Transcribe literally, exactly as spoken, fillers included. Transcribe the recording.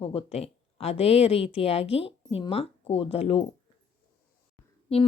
ಹೋಗುತ್ತೆ. ಅದೇ ರೀತಿಯಾಗಿ ನಿಮ್ಮ ಕೂದಲು. ನಿಮ್ಮ.